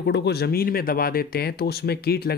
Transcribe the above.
टुकड़ों को ज़मीन में दबा देते हैं तो उसमें कीट लग।